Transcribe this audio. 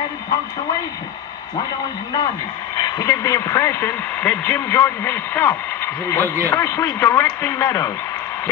Added punctuation where there was none to give the impression that Jim Jordan himself was personally directing Meadows.